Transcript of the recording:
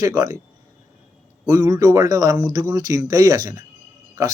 করে, ওই উল্টো পাল্টা তার মধ্যে কোনো চিন্তাই আসে না।